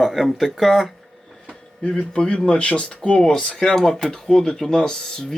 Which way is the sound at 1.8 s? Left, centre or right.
Left.